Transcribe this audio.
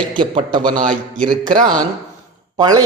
அழைக்கப்பட்டவனாய் இருக்கிறான். பழைய